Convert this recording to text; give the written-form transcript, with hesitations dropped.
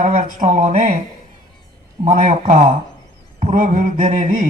నెరవేర్చడంలోనే మన యొక్క పురోభివృద్ధి అనేది.